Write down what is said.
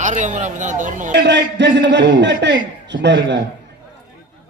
Right, jersey number 13. சும்மா இருங்க.